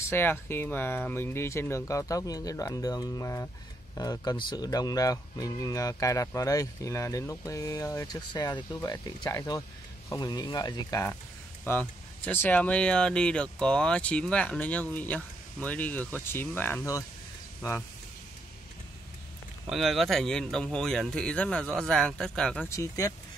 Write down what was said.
Xe khi mà mình đi trên đường cao tốc, những cái đoạn đường mà cần sự đồng đều, mình cài đặt vào đây thì là đến lúc cái chiếc xe thì cứ vậy tự chạy thôi, không phải nghĩ ngợi gì cả. Vâng, chiếc xe mới đi được có 9 vạn thôi nhá quý vị nhá, mới đi được có 9 vạn thôi. Vâng, mọi người có thể nhìn đồng hồ hiển thị rất là rõ ràng tất cả các chi tiết.